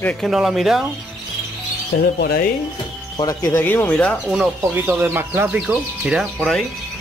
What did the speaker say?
Que es que no la he mirado. Es de por ahí. Por aquí seguimos, mirad, unos poquitos de más clásicos. Mirad, por ahí.